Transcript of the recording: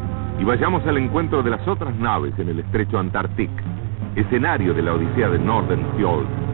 Y vayamos al encuentro de las otras naves en el estrecho Antarctic, escenario de la odisea de Nordenskjöld.